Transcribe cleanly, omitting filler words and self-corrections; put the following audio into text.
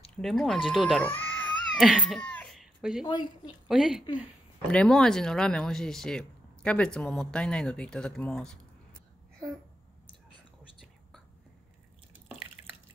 レモン味どうだろう。美味しい？美味しい。美味しい。レモン味のラーメン美味しいし、キャベツももったいないのでいただきます。こうしてみようか。